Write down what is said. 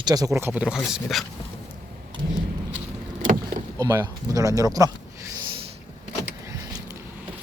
뒷좌석으로 가보도록 하겠습니다. 엄마야, 문을 안 열었구나.